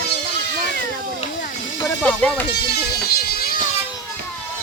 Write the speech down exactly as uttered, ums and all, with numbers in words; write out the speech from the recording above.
บ่ได้บอกว่าว่าเห็ดกินเพลง